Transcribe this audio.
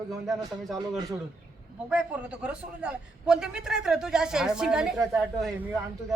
घेऊन द्या ना, मी चालू घर सोडून. बघ बाई, पोरगं तर खरंच सोडून झालं. कोणते मित्र आहेत रे तुझ्या असे आहे माझ्या शिंगाले? मित्राचा ऑटो आहे, मी आणतो.